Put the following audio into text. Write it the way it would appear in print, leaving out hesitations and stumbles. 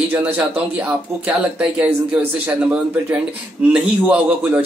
जानना चाहता हूं कि आपको क्या लगता है क्या रीजन की वजह से शायद नंबर 1 पर ट्रेंड नहीं हुआ होगा, कोई।